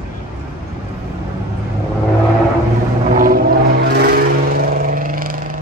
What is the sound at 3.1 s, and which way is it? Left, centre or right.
Vehicle, right.